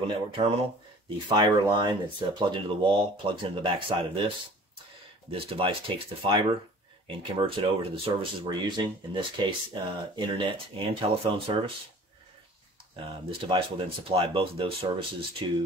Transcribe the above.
Network terminal. The fiber line that's plugged into the wall plugs into the back side of this. This device takes the fiber and converts it over to the services we're using, in this case, internet and telephone service. This device will then supply both of those services to